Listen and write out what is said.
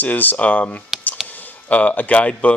Is a guidebook.